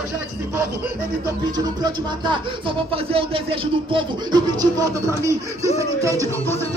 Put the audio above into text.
Eu já desenvolvo, eles tão pedindo pra eu te matar. Só vou fazer o desejo do povo e o beat volta pra mim. Se você não entende, com certeza.